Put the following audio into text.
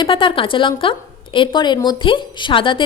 পাতার কাঁচা লঙ্কা। এরপর এর মধ্যে সাদা তেল।